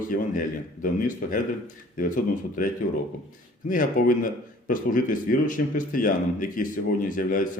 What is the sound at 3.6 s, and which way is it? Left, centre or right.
A man's voice, left.